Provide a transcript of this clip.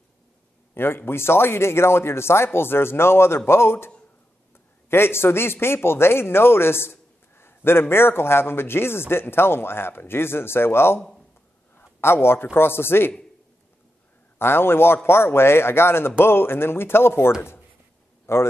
You know, we saw you didn't get on with your disciples. There's no other boat. Okay, so these people, they noticed that a miracle happened, but Jesus didn't tell them what happened. Jesus didn't say, well, I walked across the sea. I only walked part way. I got in the boat, and then we teleported. Or